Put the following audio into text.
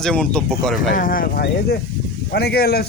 মন্তব্য করে ভাই। হ্যাঁ হ্যাঁ ভাই, এই যে অনেকে।